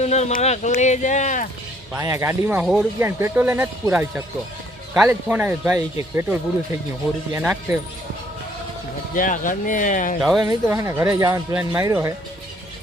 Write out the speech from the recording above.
મારા કલેજા. પણ અહીંયા ગાડીમાં 100 રૂપિયા પેટ્રોલે નથી પુરાવી શકતો. કાલે જ ફોન આવ્યો ભાઈ કે પેટ્રોલ પૂરું થઈ ગયું, 100 રૂપિયા નાખશે. મજા કરને. તો હવે મિત્રો છે ને ઘરે જવાનો પ્લાન માર્યો છે.